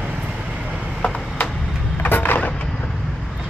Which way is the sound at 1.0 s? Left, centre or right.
Left.